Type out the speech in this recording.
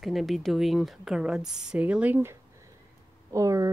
Gonna be doing garage sailing or